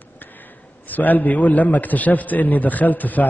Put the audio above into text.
السؤال بيقول: لما اكتشفت أني دخلت في